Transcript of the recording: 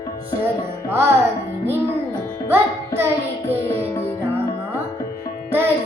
ಶರವಾಗಿ ನಿನ್ನ ಬತ್ತಳಿಕೆಯಲ್ಲಿ ರಾಮ.